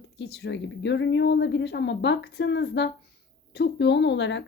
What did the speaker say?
Geçiriyor gibi görünüyor olabilir ama baktığınızda çok yoğun olarak.